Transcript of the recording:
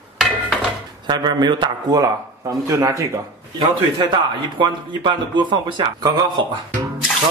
下边没有大锅了，咱们就拿这个。羊腿太大，一般的锅放不下，刚刚好。然